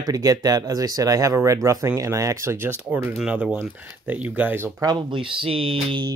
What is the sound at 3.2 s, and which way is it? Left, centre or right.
Speech, centre.